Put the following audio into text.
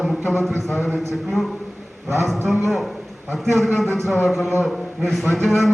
ముఖ్యమంత్రి సహాయ చెక్కులు రాష్ట్రంలో అత్యధికంగా తెచ్చిన వాటిల్లో మీ సంజయ్.